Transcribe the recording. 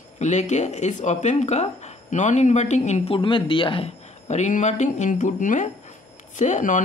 लेके इस ऑप-एम्प का non inverting input में दिया है और इन्वर्टिंग इनपुट में से नॉन।